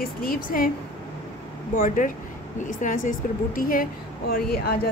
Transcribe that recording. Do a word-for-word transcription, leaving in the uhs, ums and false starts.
Sleeves हैं, border ये इस तरह से इस पर बूटी है और ये आ जाता।